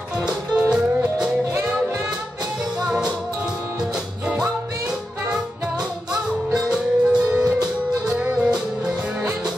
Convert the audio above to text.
Now my baby gone, he won't be back no more.